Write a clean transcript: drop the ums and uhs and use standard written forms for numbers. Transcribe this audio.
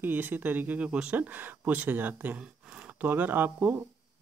इसी तरीके के क्वेश्चन पूछे जाते हैं। तो अगर आपको